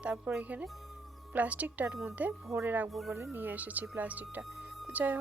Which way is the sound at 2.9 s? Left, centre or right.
Centre.